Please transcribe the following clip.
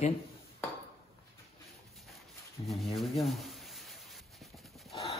And here we go.